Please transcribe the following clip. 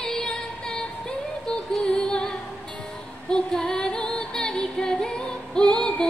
やんだって僕は他の何かで。